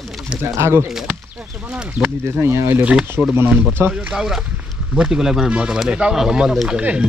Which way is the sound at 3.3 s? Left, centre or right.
Right.